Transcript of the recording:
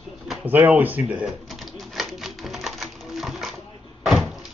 Because they always seem to hit.